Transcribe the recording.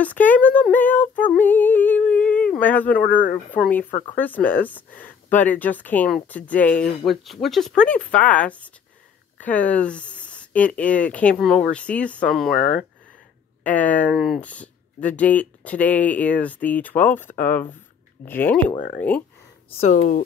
Just came in the mail for me. My husband ordered it for me for Christmas, but it just came today, which is pretty fast because it came from overseas somewhere, and the date today is the 12th of January. So